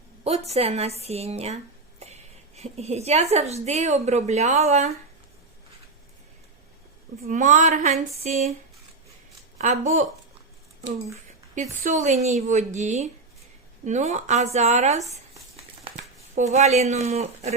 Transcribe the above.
Оце насіння. Я завжди обробляла в марганці або в підсоленій воді. Ну, а зараз по валіному.